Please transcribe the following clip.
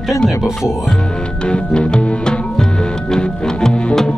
Been there before.